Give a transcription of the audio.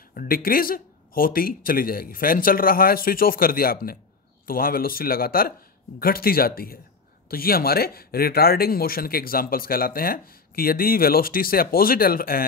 Decrease होती चली जाएगी। फैन चल रहा है, स्विच ऑफ कर दिया आपने, तो वहां वेलोसिटी लगातार घटती जाती है। तो ये हमारे रिटार्डिंग मोशन के एग्जाम्पल्स कहलाते हैं कि यदि वेलोसिटी से अपोजिट।